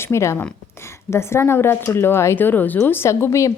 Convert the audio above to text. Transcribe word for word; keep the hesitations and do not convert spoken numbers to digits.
లక్ష్మీరామం. దసరా నవరాత్రుల్లో ఐదో రోజు సగ్గుబియ్యం.